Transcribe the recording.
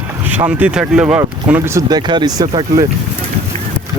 শান্তি থাকলে বা কোনো কিছু দেখার ইচ্ছা থাকলে।